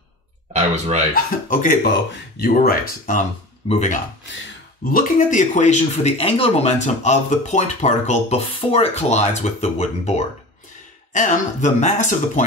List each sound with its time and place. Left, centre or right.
0.5 s speech: right
1.1 s speech: left